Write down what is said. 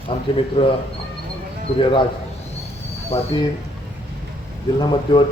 आमचे मित्र सूर्यराज पाटील, जिल्हा मध्यवर्ती.